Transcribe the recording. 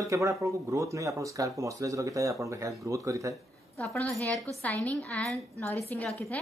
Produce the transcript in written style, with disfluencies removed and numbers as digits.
କେବଳ ଆପଣଙ୍କୁ ଗ୍ରୋଥ ନୁହେଁ, ଆପଣଙ୍କ ସ୍କାଲ୍ପକୁ ମଇଶ୍ଚରାଇଜ ରଖିଥାଏ, ଆପଣଙ୍କ ହେୟାର ଗ୍ରୋଥ କରିଥାଏ। ତ ଆପଣଙ୍କ ହେୟାରକୁ ସାଇନିଂ ଆଣ୍ଡ ନରିସିଂ ରଖିଥାଏ।